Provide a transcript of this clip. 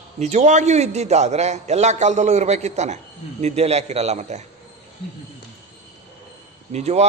ನಿಜವಾಗಿಯೂ ಇದ್ದಿದ್ದಾದರೆ ಎಲ್ಲ ಕಾಲದಲ್ಲೂ ಇರಬೇಕಿತ್ತಾನೆ, ನಿದ್ದೆಯಲ್ಲಿ ಯಾಕಿರಲ್ಲ ಮತ್ತೆ? ನಿಜವಾಗಿ.